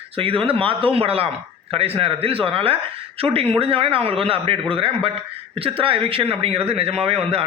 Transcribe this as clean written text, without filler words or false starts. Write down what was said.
So இது வந்து மாற்றவும் படலாம் கடைசி நேரத்தில். ஸோ அதனால் ஷூட்டிங் முடிஞ்சவொடனே நான் உங்களுக்கு வந்து அப்டேட் கொடுக்குறேன். பட் விசித்ரா எவிக்ஷன் அப்படிங்கிறது நிஜமாவே வந்து